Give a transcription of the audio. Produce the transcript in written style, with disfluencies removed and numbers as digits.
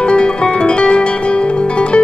(no speech)